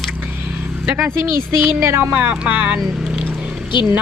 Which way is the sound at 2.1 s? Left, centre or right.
Right.